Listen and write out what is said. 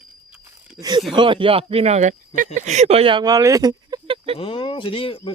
โอ้ยอยากพี่น้องเลยโอ้ยอยากมาเลย สิดี.